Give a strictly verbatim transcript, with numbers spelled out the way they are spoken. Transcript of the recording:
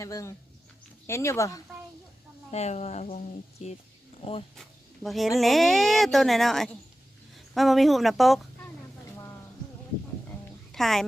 เบิ่ง เห็นอยู่บ่ แปลว่าวงวิจิตรโอ้ย บ่เห็นแล้วตัวน้อยๆมันบ่มีหูปหน้าปก ถ่าย